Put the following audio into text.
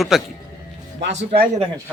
কি? বাছুরটা এই যে দেখেন।